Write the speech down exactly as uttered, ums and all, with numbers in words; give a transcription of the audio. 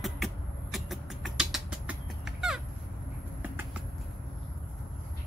(no speech)